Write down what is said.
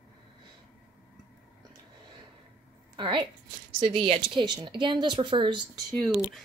Alright, so the education. Again, this refers to